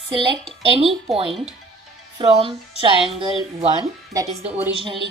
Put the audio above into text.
Select any point from triangle 1, that is the originally